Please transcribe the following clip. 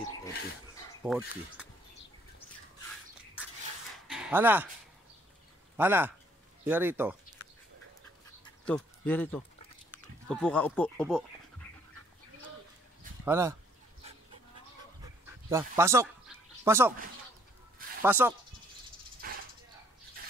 30, 40. Hana! Hana! Iya rito. Ito, iya rito. Upo ka, upo, upo. Hana. Ya, pasok! Pasok! Pasok!